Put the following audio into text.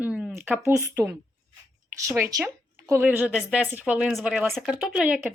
капусту швидше. Коли вже десь 10 хвилин зварилася картопля, я